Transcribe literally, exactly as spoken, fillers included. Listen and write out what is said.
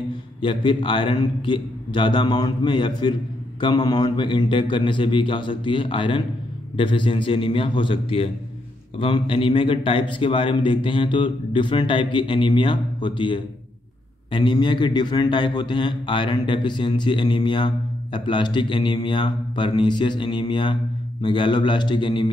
या फिर आयरन के ज़्यादा अमाउंट में या फिर कम अमाउंट में इंटेक करने से भी क्या हो सकती है, iron deficiency anaemia हो सकती है। अब हम एनीमिया के टाइप्स के बारे में देखते हैं तो डिफरेंट टाइप की एनीमिया होती है। एनीमिया के डिफरेंट टाइप होते हैं iron deficiency anaemia, aplastic anaemia, pernicious anaemia, megaloblastic anaemia।